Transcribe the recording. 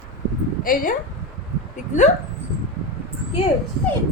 এই যে পিকলু, কি হয়েছে?